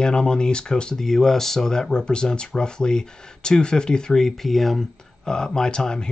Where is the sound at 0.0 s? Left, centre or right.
Centre.